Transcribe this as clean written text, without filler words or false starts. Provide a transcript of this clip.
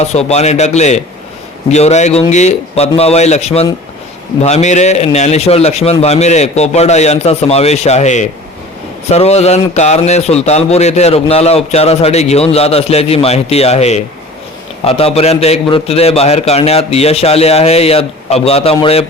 सोपाने डकले, गेवराई गुंगी, पद्माबाई लक्ष्मण भामिरे, ज्ञानेश्वर लक्ष्मण भामिरे, कोपर्डा यांचा समावेश आहे. सर्वजण कारने सुलतानपूर येथे रुग्णाला उपचारासाठी घेऊन जात असल्याची माहिती आहे. आतापर्यंत एक मृतदेह बाहेर काढण्यात यश आले आहे. या अपघातामुळे.